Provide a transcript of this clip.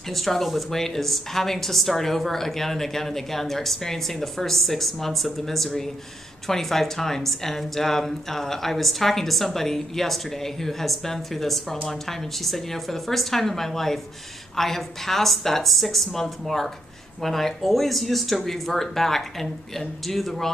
Who struggle with weight is having to start over again and again and again. They're experiencing the first 6 months of the misery 25 times. And I was talking to somebody yesterday who has been through this for a long time, and she said, you know, for the first time in my life, I have passed that 6-month mark when I always used to revert back and do the wrong